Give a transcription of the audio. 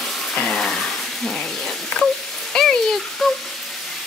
There you go. There you go.